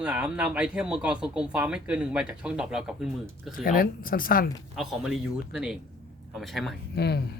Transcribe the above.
นามนำไอเทมมังกรทรงกลมฟ้าไม่เกินหนึ่งใบจากช่อง drop เรากลับขึ้นมือ ก็คือ แค่นั้นสั้น เอาของมา reuse นั่นเอง เอามาใช้ใหม่ ๆ อืม